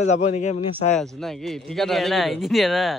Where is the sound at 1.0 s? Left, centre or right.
Centre.